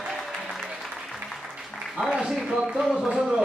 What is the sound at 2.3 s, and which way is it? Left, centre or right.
Speech, centre.